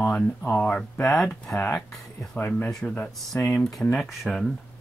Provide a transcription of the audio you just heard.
On our BadPack, if I measure that same connection,